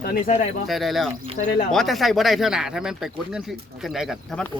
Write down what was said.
ตอนนี้ใช้ได้บ่ ใช้ได้แล้ว ใช้ได้แล้ว บ่แต่ใช้บ่ได้เท่าหน้าถ้ามันไปกดเงินที่จังไดกันถ้ามันโอน